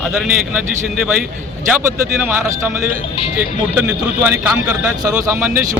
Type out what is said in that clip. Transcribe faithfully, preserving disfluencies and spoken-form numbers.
आदरणीय एकनाथजी शिंदेबाई ज्या पद्धतीनं महाराष्ट्रामध्ये एक मोठं नेतृत्व आणि काम करतायत, सर्वसामान्य शिव.